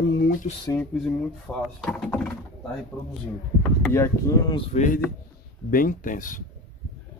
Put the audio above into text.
Muito simples e muito fácil tá reproduzindo. E aqui uns verdes bem intenso.